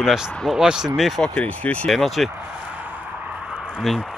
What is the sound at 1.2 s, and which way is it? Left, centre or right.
Speech, left.